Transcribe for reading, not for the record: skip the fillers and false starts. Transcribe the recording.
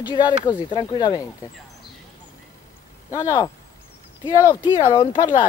Girare così, tranquillamente. No, no, tiralo, tiralo, non parlare.